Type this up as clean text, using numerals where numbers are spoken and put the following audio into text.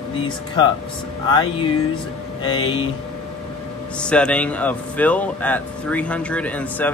These cups, I use a setting of fill at 370.